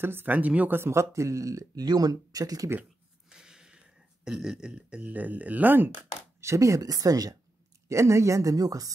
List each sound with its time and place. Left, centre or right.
0.0 s speech: right
0.7 s speech: right
3.3 s a sound: centre; by 5.9 s right
6.4 s speech: right
7.9 s speech: right